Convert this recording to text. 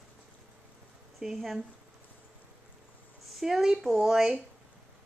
See him? Silly boy.